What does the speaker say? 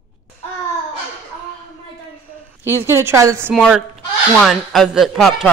Oh, my dinosaur. He's going to try the s'more one of the Pop-Tart.